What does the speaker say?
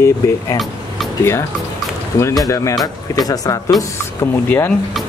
Gitu ya. Kemudian ini ada merek Vitessa 100, kemudian